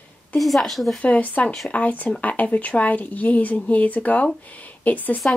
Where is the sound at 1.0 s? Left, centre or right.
Left.